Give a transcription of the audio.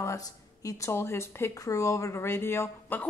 He told his pit crew over the radio.